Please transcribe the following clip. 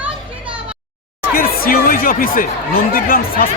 আজকের সিওএইচ অফিসে নন্দীগ্রাম।